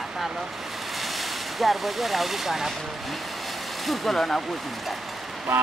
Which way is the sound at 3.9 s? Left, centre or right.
Centre.